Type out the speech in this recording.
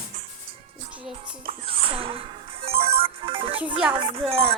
Ücretsiz iki tane. 8 yazdı.